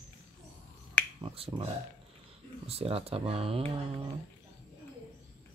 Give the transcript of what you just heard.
Maksimal. Mesti rata banget.